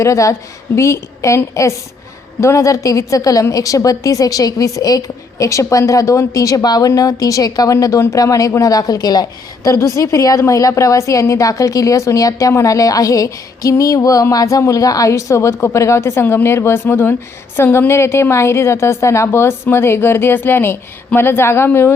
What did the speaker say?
विरोधात BNS 2023चं कलम 132, 121(1), 115(2), 352, 351(2) प्रमाणे गुन्हा दाखल केला आहे. तर दुसरी फिर्याद महिला प्रवासी यांनी दाखल केली असून यात त्या म्हणाल्या आहे की मी व माझा मुलगा आयुषसोबत कोपरगाव ते संगमनेर बसमधून संगमनेर येथे माहेरी जात असताना बसमध्ये गर्दी असल्याने मला जागा मिळून.